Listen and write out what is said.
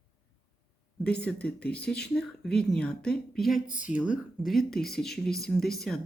Десятитисячних відняти 5,2080.